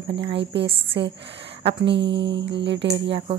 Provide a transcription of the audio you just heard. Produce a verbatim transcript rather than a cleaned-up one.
मैंने आई बेस से अपनी लिड एरिया को।